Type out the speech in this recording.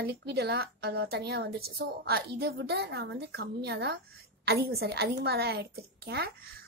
லிக்விடெல்லாம் தனியாக வந்துச்சு. ஸோ இதை விட நான் வந்து கம்மியாக தான் அதிகமாக தான் எடுத்திருக்கேன்.